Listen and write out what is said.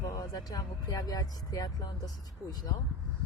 Bo zaczęłam uprawiać triatlon dosyć późno.